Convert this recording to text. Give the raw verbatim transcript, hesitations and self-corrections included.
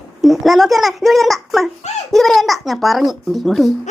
ഇല്ല, ഞാൻ നോക്കി വരണ. ഇതുവഴി വരണ്ട അമ്മ, ഇതുവരെ വേണ്ട. ഞാൻ പറഞ്ഞു. എന്തി ഇങ്ങോട്ട് പോയി.